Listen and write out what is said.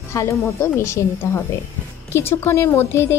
ভালো মতো মিশিয়ে নিতে হবে। কিছুক্ষণের মধ্যেই।